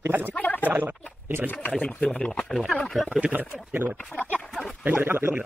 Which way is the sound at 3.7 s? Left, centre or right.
Right.